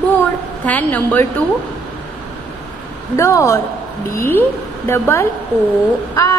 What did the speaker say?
Board. Then number 2, door, DOOR.